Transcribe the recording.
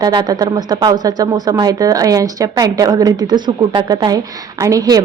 आता तर मस्त पावसाचा मोसम आहे, तर अयांशच्या पॅन्ट्या वगैरे तिथं सुकू टाकत आहे. आणि हे.